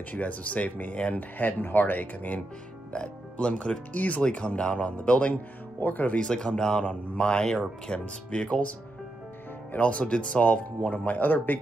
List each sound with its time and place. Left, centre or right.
0.1 s speech: left
1.6 s speech: left
2.9 s speech: left
5.8 s speech: left
6.1 s speech: centre; by 11.6 s left